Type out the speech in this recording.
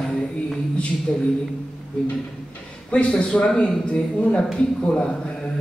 i cittadini. Quindi questo è solamente una piccola